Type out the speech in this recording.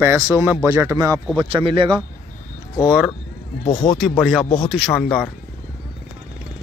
पैसों में, बजट में आपको बच्चा मिलेगा और बहुत ही बढ़िया, बहुत ही शानदार।